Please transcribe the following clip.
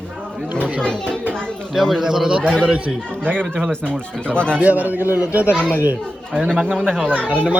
সমস্যা নেই। টিয়া পয়সা ছাড়া যত খেয়ে বেড়াইছি। ব্যাগের ভিতরে ফেলাইছ না মরিচ। বিয়ে বাড়িতে গেলে টিয়া দেখান লাগে। আর এনে মাগনা মাগনা খাওয়া লাগে। আর এনে।